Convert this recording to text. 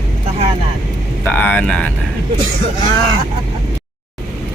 Tahanan. Taanan.